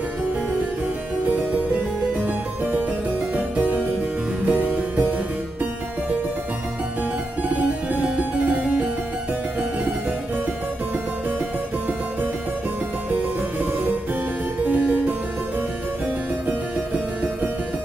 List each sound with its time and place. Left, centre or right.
2.2 s music: right
3.3 s harpsichord: right
4.5 s music: right
7.9 s music: right